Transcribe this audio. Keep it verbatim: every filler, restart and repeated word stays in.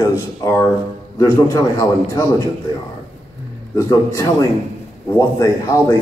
Are, there's no telling how intelligent they are. There's no telling what they, how they.